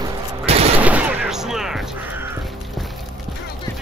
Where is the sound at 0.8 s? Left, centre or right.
Centre.